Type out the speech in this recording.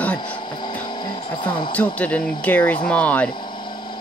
I found Tilted in Garry's Mod.